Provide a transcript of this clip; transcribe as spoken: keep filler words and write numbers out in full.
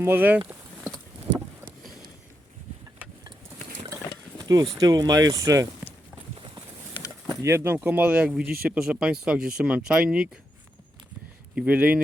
Komorę. Tu z tyłu ma jeszcze jedną komorę, jak widzicie, proszę Państwa, gdzie trzymam czajnik i wiele innych.